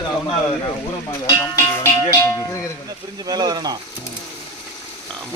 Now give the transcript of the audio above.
பிரிஞ்சு மேலே வரணும்.